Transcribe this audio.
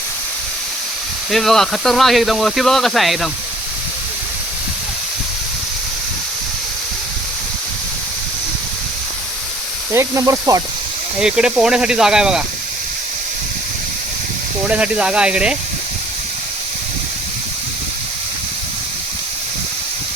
हे बघा, खतरनाक एकदम. वरती बघा कसं आहे एकदम. एक नंबर स्पॉट. इकडे पोहण्यासाठी जागा आहे बघा, पोहण्यासाठी जागा आहे इकडे.